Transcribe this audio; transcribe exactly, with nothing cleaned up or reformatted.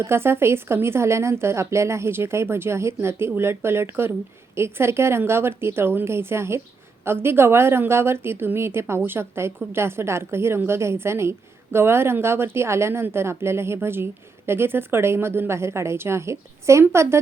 हलकासा फेस कमी झाल्यानंतर आपल्याला हे जे काही भजी आहेत ना ते उलटपलट करून एकसारख्या रंगावरती तळून घ्यायचे आहेत. अगदी गव्हाळ रंगावरती तुम्ही इथे पाहू शकताय, खूप जास्त डार्कही रंग घ्यायचा नाही. गव्हाळ रंगावरती आल्यानंतर आपल्याला हे भजी लगेचच कढईमधून बाहेर काढायचे आहेत. सेम पद्धत.